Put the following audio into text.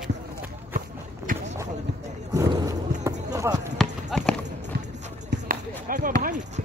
Behind you.